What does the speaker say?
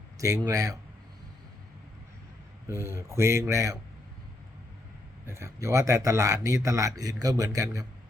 เจ๊งแล้ว เคว้งแล้ว นะครับอย่าว่าแต่ตลาดนี้ตลาดอื่นก็เหมือนกันครับ